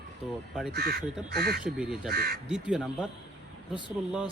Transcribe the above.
তো বাড়ি থেকে শয়তান অবশ্যই বেরিয়ে যাবে। দ্বিতীয় নাম্বার, রাসূলুল্লাহ।